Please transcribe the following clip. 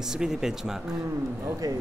3D benchmark. Okay.